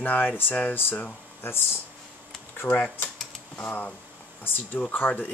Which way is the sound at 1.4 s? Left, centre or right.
Left.